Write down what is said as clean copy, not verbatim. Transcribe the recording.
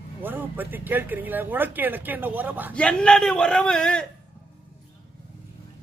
உறவு பத்தி கேட்கிறீங்களா? உனக்கு எனக்கு என்ன உறவா? என்னடி உறவு?